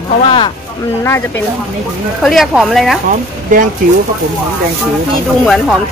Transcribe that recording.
เพราะว่ามันน่าจะเป็นเขาเรียกหอมอะไรนะ หอมแดงจิ๋วครับผมหอมแดงจิ๋ว ที่ดูเหมือนหอม